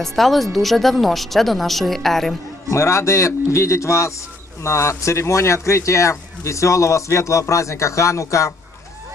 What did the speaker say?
Сталося дуже давно, ще до нашої ери. Мы рады видеть вас на церемонии открытия веселого, светлого праздника Ханука.